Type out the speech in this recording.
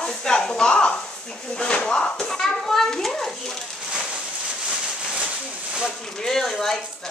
It's got blocks. You can build blocks. Have one? Yeah. Look, he really likes